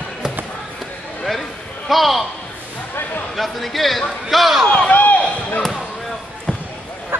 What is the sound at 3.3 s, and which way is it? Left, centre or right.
Speech, centre.